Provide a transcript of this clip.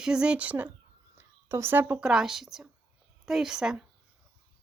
Фізичне, то все покращиться. Та й все.